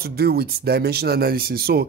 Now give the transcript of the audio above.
To deal with dimensional analysis. So